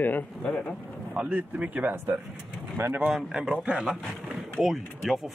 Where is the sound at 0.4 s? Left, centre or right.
Left.